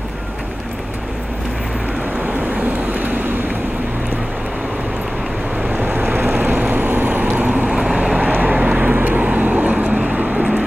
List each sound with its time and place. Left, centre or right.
2.2 s vehicle: right
5.7 s vehicle: right
7.6 s vehicle: centre
8.0 s vehicle: right
9.2 s vehicle: right